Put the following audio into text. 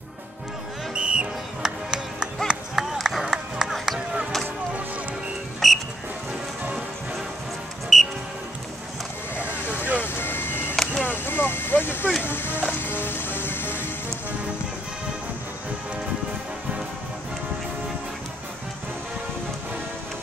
Good. Come on, run your feet.